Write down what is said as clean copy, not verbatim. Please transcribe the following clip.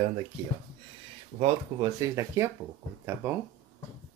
Aqui, ó. Volto com vocês daqui a pouco, tá bom?